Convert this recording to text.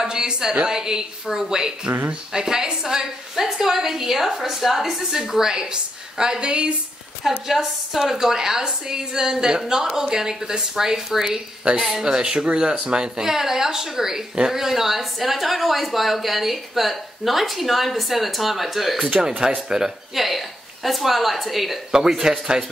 Produce that I eat for a week. Okay, so let's go over here for a start. This is the grapes, right? These have just sort of gone out of season. They're not organic, but they're spray free. Are they sugary? That's the main thing. Yeah, they are sugary. They're really nice. And I don't always buy organic, but 99% of the time I do. Because it generally tastes better. Yeah. That's why I like to eat it. But we test taste.